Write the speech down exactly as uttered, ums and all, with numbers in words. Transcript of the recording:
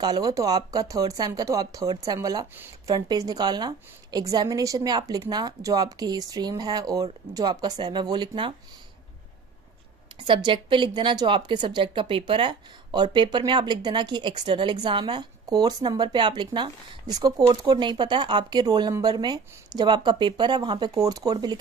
निकालोगे तो आपका थर्ड सेम का, तो आप थर्ड सेम वाला फ्रंट पेज निकालना। एग्जामिनेशन में आप लिखना जो आपकी स्ट्रीम है और जो आपका सेम है वो लिखना। सब्जेक्ट पे लिख देना जो आपके सब्जेक्ट का पेपर है, और पेपर में आप लिख देना कि एक्सटर्नल एग्जाम है। कोर्स नंबर पे आप लिखना, जिसको कोर्स कोड नहीं पता है आपके रोल नंबर में जब आपका पेपर है वहां पे कोर्स कोड भी लिख।